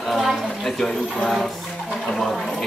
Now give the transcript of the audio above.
I joined class about.